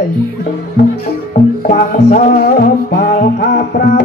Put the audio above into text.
Pangsempal.